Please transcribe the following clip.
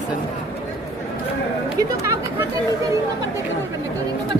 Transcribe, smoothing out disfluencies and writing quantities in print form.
কিন্তু কাউকে খাঁচার নিচে রিং নাম্বার দেখতে বলবেন না, কেউ রিং নাম্বার।